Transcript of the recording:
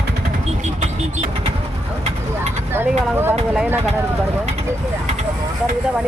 வணிக வளாகம் பாருங்கள், லைனாக கடை இருக்குது பாருங்கள். பாருங்க, இதான்.